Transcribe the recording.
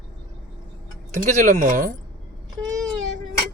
திங்க சொல்லம்மோ.